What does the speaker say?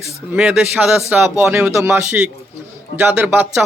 মেয়েদের সাদা স্রাব, অনিয়মিত মাসিক, যাদের বাচ্চা।